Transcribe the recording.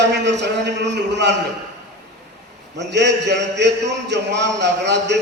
आम्ही सगळ्यांनी मिळून निवडून आणलं. म्हणजे जनतेतून जेव्हा नगराध्यक्ष.